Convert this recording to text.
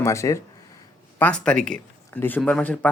মাসের 5 তারিখে, ডিসেম্বর মাসের 5।